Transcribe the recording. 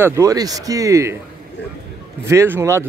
Moradores que vejam o lado.